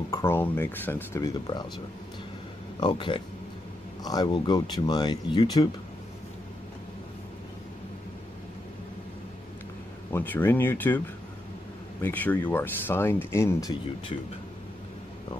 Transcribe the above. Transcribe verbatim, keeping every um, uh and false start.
Chrome makes sense to be the browser. Okay, I will go to my YouTube. Once you're in YouTube, make sure you are signed in to YouTube.